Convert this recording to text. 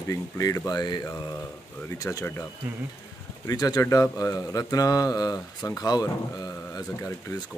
Being played by Richa Chadha. Richa Chadha, Ratna Sankhawar, as a character is called.